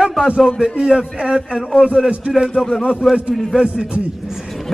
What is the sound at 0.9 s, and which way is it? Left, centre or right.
Speech, right.